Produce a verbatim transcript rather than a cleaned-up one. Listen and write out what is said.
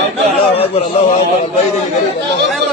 الله أكبر، الله أكبر، البعيد قريب، الله أكبر.